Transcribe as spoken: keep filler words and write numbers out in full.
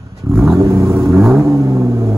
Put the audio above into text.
(no speech)